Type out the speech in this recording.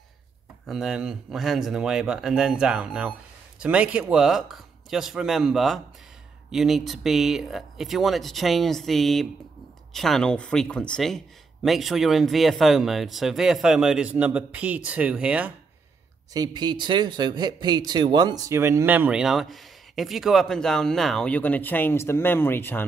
And then my hand's in the way, but and then down. Now, to make it work, just remember, you need to be, if you want it to change the channel frequency, make sure you're in VFO mode. So VFO mode is number P2 here. See P2? So hit P2 once, you're in memory. Now, if you go up and down now, you're going to change the memory channel.